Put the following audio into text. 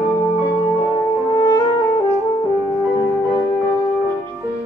(no speech)